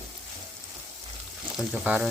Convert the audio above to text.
కొంచెం కారం.